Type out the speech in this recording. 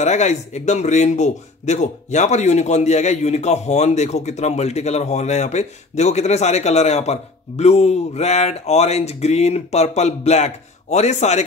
है गाइस, एकदम रेनबो। देखो यहाँ पर यूनिकॉर्न दिया गया, यूनिकॉर्न हॉर्न देखो कितना multi colour horn है यहाँ पे। देखो कितने सारे कलर है यहाँ पर, blue, red, orange, green, purple, black, और ये सारे।